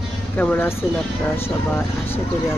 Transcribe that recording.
কেমন আছেন আপনারা সবাই? আশা করি।